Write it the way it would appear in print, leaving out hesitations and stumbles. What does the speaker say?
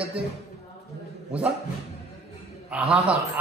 Ousa ? Ah, ah, ah.